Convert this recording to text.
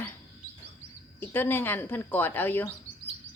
อีกตัวหนึ่งอันเพิ่นกอดเอาอยู่